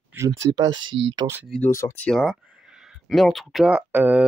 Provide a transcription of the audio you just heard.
Je ne sais pas si quand cette vidéo sortira. Mais en tout cas,